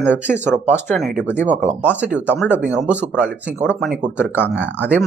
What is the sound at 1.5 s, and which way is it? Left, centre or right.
Speech, right.